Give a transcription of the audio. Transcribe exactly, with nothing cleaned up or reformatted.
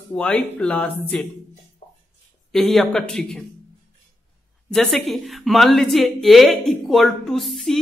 Y plus Z, यही आपका trick है। जैसे कि मान लीजिए A equal to C।